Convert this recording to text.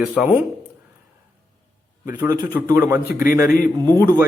చేస్తాము. మీరు చూడొచ్చు, చుట్టూ కూడా మంచి గ్రీనరీ, మూడు.